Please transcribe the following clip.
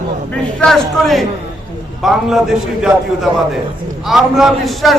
বিশ্বাস করি বাংলাদেশি জাতীয়তাবাদে, আমরা বিশ্বাস।